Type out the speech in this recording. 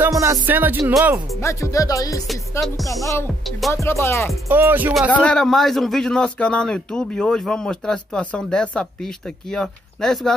Tamo na cena de novo. Mete o dedo aí, se inscreve no canal e bora trabalhar. Hoje o assunto... Galera, mais um vídeo no nosso canal no YouTube. Hoje vamos mostrar a situação dessa pista aqui, ó. Não é isso, galera?